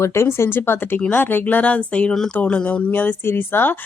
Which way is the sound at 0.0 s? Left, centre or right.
Left.